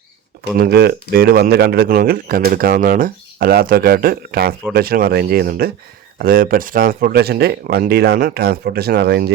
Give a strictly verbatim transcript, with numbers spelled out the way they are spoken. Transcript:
അപ്പോൾ നിങ്ങൾക്ക് ബേഡ് വന്ന് കണ്ടെടുക്കണമെങ്കിൽ കണ്ടെടുക്കാവുന്നതാണ്. അല്ലാത്തതൊക്കെ ആയിട്ട് ട്രാൻസ്പോർട്ടേഷനും അറേഞ്ച് ചെയ്യുന്നുണ്ട്. അത് പെറ്റ്സ് ട്രാൻസ്പോർട്ടേഷന്റെ വണ്ടിയിലാണ് ട്രാൻസ്പോർട്ടേഷൻ അറേഞ്ച്.